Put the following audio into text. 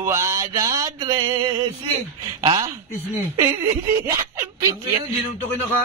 100. Pisngi. Ha? Pisngi. Pisngi. Hindi naman ito kinakain.